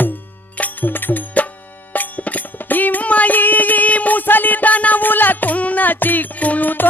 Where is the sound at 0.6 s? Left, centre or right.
Left.